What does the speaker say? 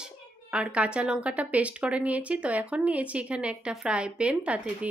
আর কাঁচা লঙ্কাটা পেস্ট করে নিয়েছি। তো এখন নিয়েছি এখানে একটা ফ্রাই প্যান, তাতে দিয়ে